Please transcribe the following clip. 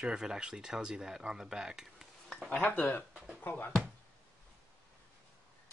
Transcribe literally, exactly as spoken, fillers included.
Sure if it actually tells you that on the back. I have the... Hold on.